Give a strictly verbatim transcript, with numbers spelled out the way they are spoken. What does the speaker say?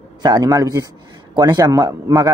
Sa animal, which is kuha na siya ma- maka.